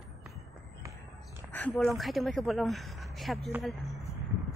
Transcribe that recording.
Bolong khai tongbaikha bolong sub zonal.